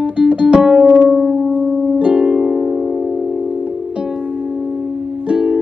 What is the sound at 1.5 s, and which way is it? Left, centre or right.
Music, right.